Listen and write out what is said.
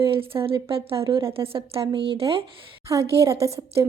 2026 ರಥಸಪ್ತಮಿ ಇದೆ. ಹಾಗೆ ರಥಸಪ್ತಮಿ.